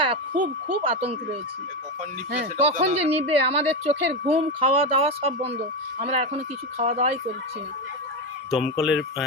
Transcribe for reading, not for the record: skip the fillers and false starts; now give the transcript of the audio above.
খুব খুব আতঙ্ক রয়েছি। হ্যাঁ, কখন যে নিবে, আমাদের চোখের ঘুম, খাওয়া দাওয়া সব বন্ধ। আমরা এখনো কিছু খাওয়া দাওয়াই করছি না। দমকলের।